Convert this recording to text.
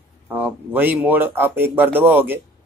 वही मोड आप एक बार दबाओगे।